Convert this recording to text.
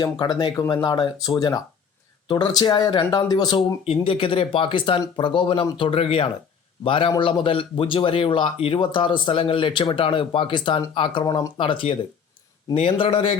കടന്നേക്കുമെന്നാണ് സൂചന. തുടർച്ചയായ രണ്ടാം ദിവസവും ഇന്ത്യക്കെതിരെ പാകിസ്ഥാൻ പ്രകോപനം തുടരുകയാണ്. ബാരാമുള്ള മുതൽ ഭുജ് വരെയുള്ള 26 സ്ഥലങ്ങൾ ലക്ഷ്യമിട്ടാണ് പാകിസ്ഥാൻ ആക്രമണം നടത്തിയത്. നിയന്ത്രണ രേഖ.